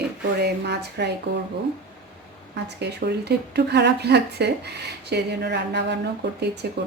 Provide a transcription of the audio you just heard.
এরপরে মাছ ফ্রাই করব। আজকে শরীরটা একটু খারাপ লাগছে, সেজন্য রান্না বান্নাও করতে ইচ্ছে।